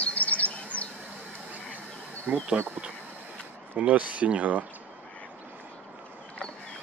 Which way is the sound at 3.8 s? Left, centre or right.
Right.